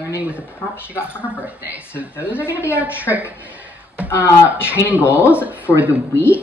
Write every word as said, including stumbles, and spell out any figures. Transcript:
Learning with a prop she got for her birthday. So those are gonna be our trick uh, training goals for the week.